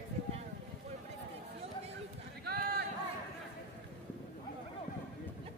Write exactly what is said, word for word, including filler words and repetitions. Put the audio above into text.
Por prescripción médica.